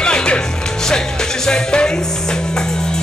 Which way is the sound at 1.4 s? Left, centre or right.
Centre.